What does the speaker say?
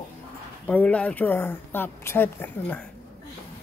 Pơ lĕ sua tăp sep nê.